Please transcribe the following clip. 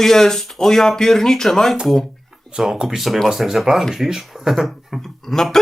Jest! O ja pierniczę, Majku! Co, kupić sobie własny egzemplarz, myślisz? Na